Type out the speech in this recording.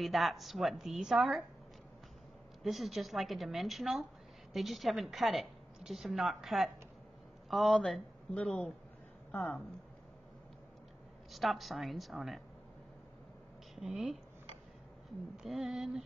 That's what these are. This is just like a dimensional. They just haven't cut it. They just have not cut all the little stop signs on it. Okay, and then